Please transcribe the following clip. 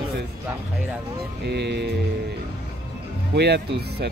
Vamos a ir a ver. Cuida a